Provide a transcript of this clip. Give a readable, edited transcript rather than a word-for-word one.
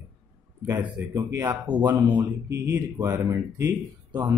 Gas से, क्योंकि आपको 1 मोल की ही रिक्वायरमेंट थी। तो हम।